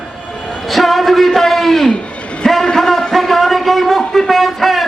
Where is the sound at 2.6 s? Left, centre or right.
Centre.